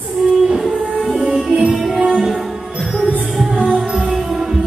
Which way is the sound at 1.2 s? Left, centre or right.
Centre.